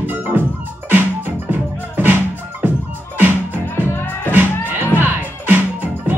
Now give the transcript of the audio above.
And 5.